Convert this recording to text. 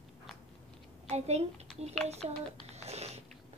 I think you guys saw it.